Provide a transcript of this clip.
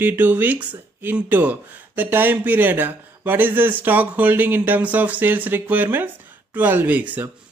52 weeks into the time period. What is the stock holding in terms of sales requirements? 12 weeks.